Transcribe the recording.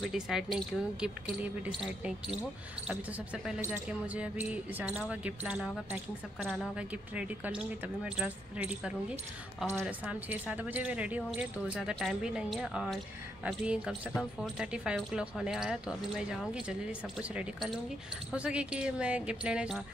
भी डिसाइड नहीं की हूँ, गिफ्ट के लिए भी डिसाइड नहीं की हूँ। अभी तो सबसे पहले जाके मुझे अभी जाना होगा, गिफ्ट लाना होगा, पैकिंग सब कराना होगा, गिफ्ट रेडी कर लूँगी तभी मैं ड्रेस रेडी करूँगी। और शाम 6-7 बजे भी रेडी होंगे तो ज़्यादा टाइम भी नहीं है। और अभी कम से कम 4:30 5 o'clock होने आया, तो अभी मैं जाऊँगी जल्दी जल्दी सब कुछ रेडी कर लूँगी। हो सके कि मैं गिफ्ट लेने।